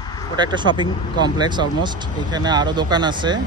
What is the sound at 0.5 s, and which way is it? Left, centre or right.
Speech, centre.